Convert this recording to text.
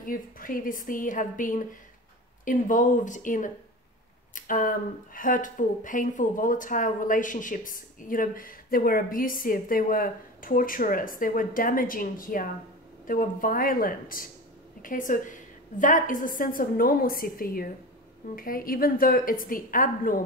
You've previously have been involved in hurtful, painful, volatile relationships. You know, they were abusive, they were torturous, they were damaging here, they were violent. Okay, so that is a sense of normalcy for you. Okay, even though it's the abnormal.